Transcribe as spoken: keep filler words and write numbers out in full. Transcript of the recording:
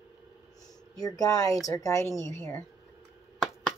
Your guides are guiding you here.